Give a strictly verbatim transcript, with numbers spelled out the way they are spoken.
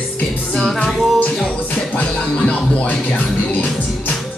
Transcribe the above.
Kept secret. Yo, step on the land, man, no boy can't delete it.